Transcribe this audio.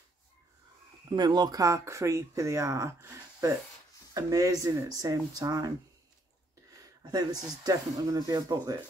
I mean, look how creepy they are, but amazing at the same time. I think this is definitely going to be a book that